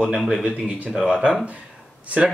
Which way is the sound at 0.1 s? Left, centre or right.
Centre.